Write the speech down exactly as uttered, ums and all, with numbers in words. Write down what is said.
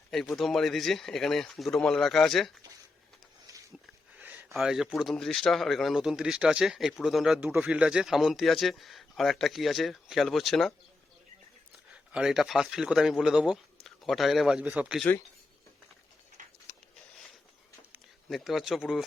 এই প্রথমবার এসেছি, এখানে দুটো মাল রাখা আছে। আর এই যে পুরাতন তিরিশটা, আর এখানে নতুন তিরিশটা আছে। এই পুরাতনটার দুটো ফিল্ড আছে, সামন্তী আছে আর একটা কি আছে খেয়াল পড়ছে না। আর এটা ফার্স্ট ফিল্ড কথা আমি বলে দেবো, কটা হাজারে বাজবে সব কিছুই। দেখতে পাচ্ছ পুরো।